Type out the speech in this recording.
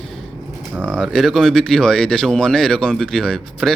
আর এরকমই বিক্রি হয় এই দেশে, ওমানে এরকমই বিক্রি হয় ফ্রেশ।